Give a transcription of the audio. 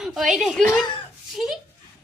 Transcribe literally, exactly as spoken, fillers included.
ওই দেখুন।